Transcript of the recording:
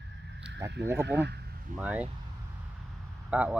ดักหนูครับผม หมาย ป่าอ้อย